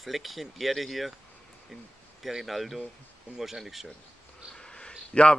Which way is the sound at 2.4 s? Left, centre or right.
Centre.